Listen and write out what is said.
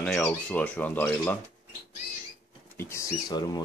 Yavrusu var şu anda ayrılan. İkisi sarı.